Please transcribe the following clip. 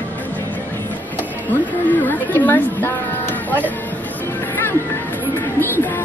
できました。終わる。 3、2。